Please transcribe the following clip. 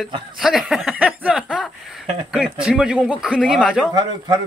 산에서 그 짊어지고 온 거 그 능이 맞아? 바로.